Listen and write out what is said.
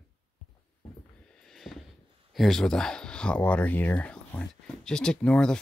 Here's where the hot water heater went. Just ignore the